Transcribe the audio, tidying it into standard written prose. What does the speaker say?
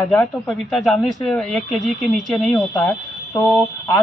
जाए तो पपीता जानने से 1 केजी के नीचे नहीं होता है। तो आज।